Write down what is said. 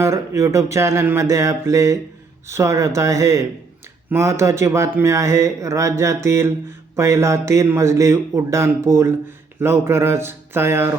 YouTube चॅनलमध्ये आपले स्वागत आहे. महत्त्वाची बातमी आहे, राज्यातील पहिला 3 मजली उड्डाण पूल लवकरच तयार.